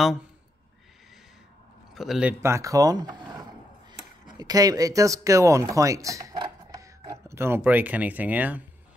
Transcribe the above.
Put the lid back on. It does go on quite, I don't want to break anything here.